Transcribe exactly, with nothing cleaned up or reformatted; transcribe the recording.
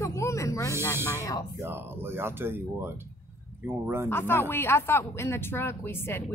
A woman running that mouth. Golly, I'll tell you what. You wanna run your mouth. I thought we, I thought in the truck we said we.